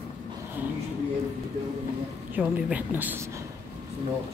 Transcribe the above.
You should be able to building here. Show me witness.